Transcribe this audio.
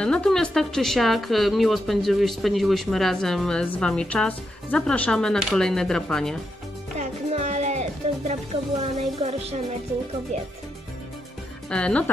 Natomiast tak czy siak, miło spędziłyśmy razem z Wami czas. Zapraszamy na kolejne drapanie. Tak, no ale ta zdrapka była najgorsza na Dzień Kobiet. No tak.